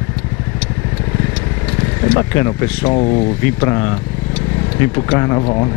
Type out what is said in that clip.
É bacana o pessoal vir pro carnaval, né?